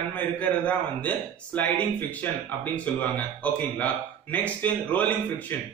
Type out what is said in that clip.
தன்மை இருக்கிறது தான் வந்து ஸ்லைடிங் ஃப்ரிக்ஷன் அப்படின்னு சொல்லுவாங்க. ஓகேங்களா? Next rolling friction.